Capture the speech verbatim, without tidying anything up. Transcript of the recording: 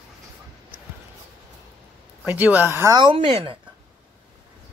We do a whole minute.